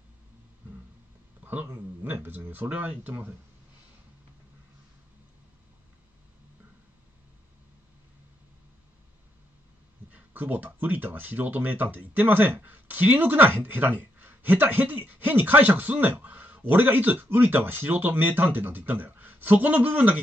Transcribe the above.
うん。ね、別にそれは言ってません。久保田、瓜田は素人名探偵言ってません。切り抜くな、下手に。変に解釈すんなよ。俺がいつ、瓜田は素人名探偵なんて言ったんだよ。そこの部分だけ。